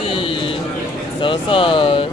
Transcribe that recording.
So.